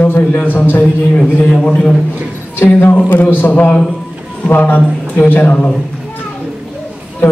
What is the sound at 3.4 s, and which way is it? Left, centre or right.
A man's voice, left.